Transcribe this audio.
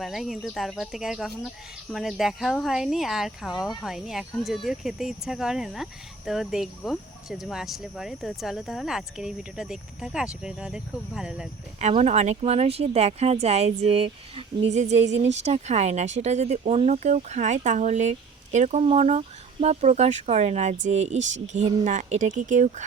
কিন্তু তারপর থেকে আর কখনো মানে দেখাও হয়নি আর খাওয়াও হয়নি। এখন যদিও খেতে ইচ্ছা করে না, তো দেখবো সেজমা আসলে পরে। তো চলো তাহলে আজকের এই ভিডিওটা দেখতে থাকো, আশা করি তোমাদের খুব ভালো লাগবে। এমন অনেক মানুষই দেখা যায় যে নিজে যেই জিনিসটা খায় না সেটা যদি অন্য কেউ খায় তাহলে এরকম মনোভাব প্রকাশ করে না যে ইস ঘেন্না, এটা কি কেউ।